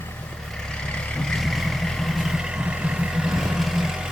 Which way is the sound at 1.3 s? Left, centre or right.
Centre.